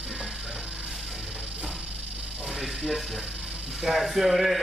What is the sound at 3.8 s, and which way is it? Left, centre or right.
Speech, centre.